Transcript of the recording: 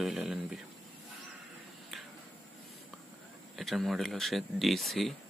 LNB। এটার মডেল হচ্ছে DC।